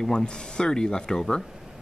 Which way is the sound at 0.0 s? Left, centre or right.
Centre.